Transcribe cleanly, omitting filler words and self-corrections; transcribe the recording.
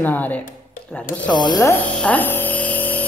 L'aerosol, eh?